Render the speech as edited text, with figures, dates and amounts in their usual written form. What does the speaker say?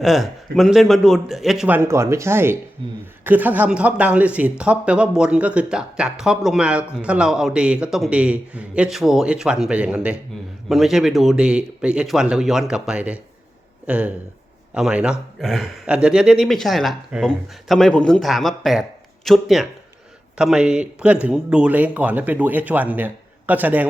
เออ มันเล่นมาดู H1 ก่อนไม่ใช่ อืม คือถ้าทำ top down analysis top แปลว่าบนก็คือจาก top ลงมา ถ้าเราเอา day ก็ต้อง day H4 H1 ไปอย่างนั้นเด้ อืม มันไม่ใช่ไปดู day ไป H1 แล้วย้อนกลับไปเด้เออ เอาใหม่เนาะอ่ะเดี๋ยวนี้ไม่ใช่ละผมทำไมผมถึงถามว่า 8 ชุดเนี่ยทำไมเพื่อนถึงดู range ก่อนแล้วไปดู H1 เนี่ย ก็แสดง